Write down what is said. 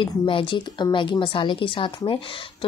Maggi मसाले के साथ में। तो।